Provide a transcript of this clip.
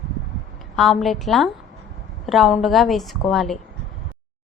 ఆమ్లెట్లా రౌండ్గా వేసుకోవాలి.